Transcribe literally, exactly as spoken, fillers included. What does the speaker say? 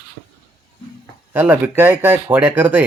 त्याला बी काय काय खोड्या करतंय.